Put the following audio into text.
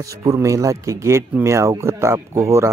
राजपुर मेला के गेट में अवगत आपको हो रहा।